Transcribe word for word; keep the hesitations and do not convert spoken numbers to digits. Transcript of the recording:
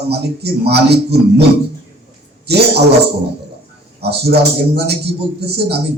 মালিক কে? মালিকুল মুলক কে? আল্লাহ সুবহানাহু ওয়া তাআলা। আর সূরা আল ইমরানে কি বলতেছেন? আমি।